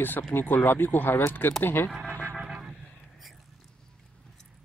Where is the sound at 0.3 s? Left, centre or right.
Left.